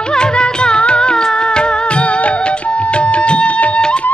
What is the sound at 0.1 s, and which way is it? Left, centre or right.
Music, left.